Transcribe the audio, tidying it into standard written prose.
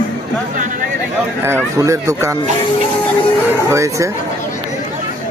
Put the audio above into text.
ফুলের দোকান হয়েছে।